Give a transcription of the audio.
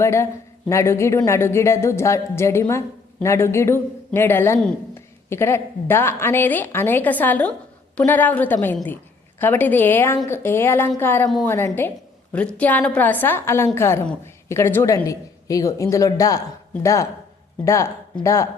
నడుగిడు నడుగిడదు జడిమ నడుగిడు నెడలన్. ఇక్కడ డ అనేది అనేక సార్లు పునరావృతమైంది కాబట్టి ఇది ఏ అలంకారము అని అంటే వృత్యానుప్రాస అలంకారము. ఇక్కడ చూడండి, ఇగో ఇందులో డ డ డ డ.